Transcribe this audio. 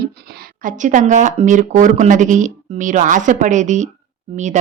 ఖచ్చితంగా మీరు కోరుకున్నది, మీరు ఆశపడేది మీ